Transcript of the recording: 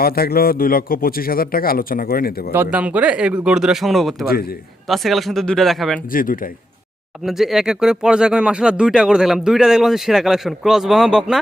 থাকলো 2,25,000 টাকা, আলোচনা করে নিতে পারবে। দরদাম করে এই গরু দুটো সংগ্রহ করতে পারবে। জি। তো আজকে কালেকশন তো দুইটা দেখাবেন। জি, দুটাই। আপনার যে এক এক করে পর্যায়ক্রমে মাশাআল্লাহ দুইটা করে দেখলাম, দুইটা দেখলাম হচ্ছে সেরা কালেকশন, ক্রস বামা বকনা।